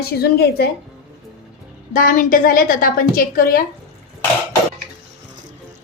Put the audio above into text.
शिजून घ्यायचं आहे. 10 मिनटं झालेत, आता आपण चेक करूया.